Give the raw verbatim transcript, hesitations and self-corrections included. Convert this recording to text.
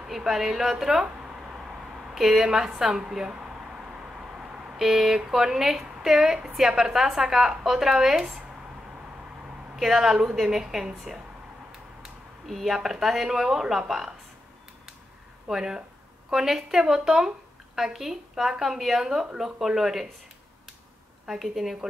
Y para el otro quede más amplio. Eh, con este, si apretás acá otra vez, queda la luz de emergencia. Y apretás de nuevo, lo apagas. Bueno, con este botón aquí va cambiando los colores. Aquí tiene color.